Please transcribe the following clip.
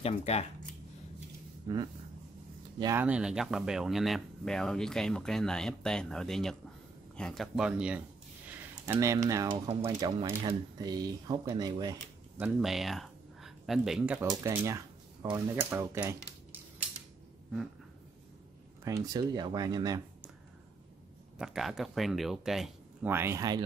100k. Ừ. Giá này là rất là bèo nha anh em, bèo với cây một cái NFT nội địa Nhật, hàng carbon gì này. Anh em nào không quan trọng ngoại hình thì hút cái này về đánh bè, đánh biển rất là ok nha, coi nó rất là ok. Ừ. Phen sứ vào vai nha anh em, tất cả các phen đều ok, ngoài hai.